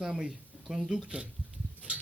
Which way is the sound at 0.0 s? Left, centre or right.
Centre.